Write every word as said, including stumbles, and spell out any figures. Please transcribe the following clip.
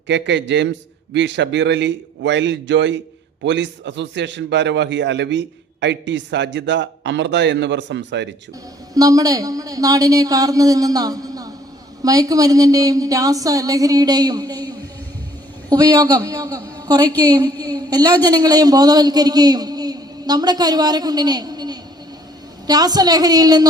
K K James, V Shabeer Ali, വയലിൽ Joy, police association ഭാരവാഹി Alavi, I T Sajida, Amrita എന്നിവർ സംസാരിച്ചു. നമ്മുടെ നാടിനെ കാർന്നു തിന്നുന്ന മയക്കുമരുന്നിന്റെയും രാസലഹരിയുടെയും ഉപയോഗം കുറയ്ക്കുകയും എല്ലാ ജനങ്ങളെയും ബോധവൽക്കരിക്കുകയും നമ്മുടെ കരുവാരക്കുണ്ടിനെ രാസലഹരിയിൽ നിന്നും.